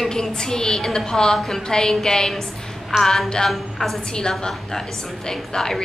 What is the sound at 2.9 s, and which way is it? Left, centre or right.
A woman's voice, centre.